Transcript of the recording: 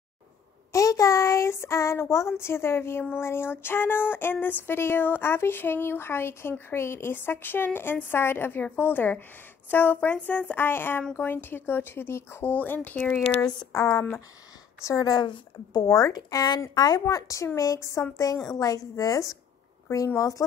Hey guys, and welcome to the Review Millennial channel. In this video, I'll be showing you how you can create a section inside of your folder. So for instance, I am going to go to the Cool Interiors sort of board, and I want to make something like this, Green Walls.